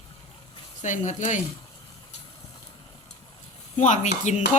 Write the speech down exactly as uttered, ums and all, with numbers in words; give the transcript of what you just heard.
ใส่หมดเลยหวกนี่กินพอ